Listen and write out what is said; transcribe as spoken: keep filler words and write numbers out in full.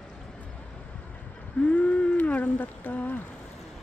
음, 아름답다.